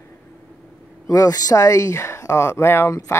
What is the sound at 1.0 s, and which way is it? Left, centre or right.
Speech, left.